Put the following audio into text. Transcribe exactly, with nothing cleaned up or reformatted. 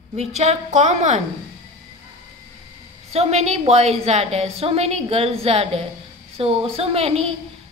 Which are common. So many boys are there, so many girls are there, so so many.